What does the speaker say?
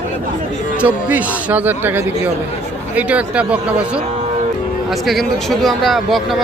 24,000 টাকা বিক্রি হবে। এইটাও একটা বকনা বাছুর। আজকে কিন্তু শুধু আমরা বকনা।